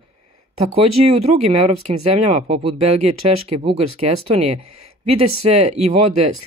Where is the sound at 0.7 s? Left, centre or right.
Right.